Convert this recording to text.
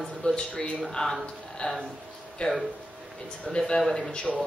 Into the bloodstream and go into the liver where they mature.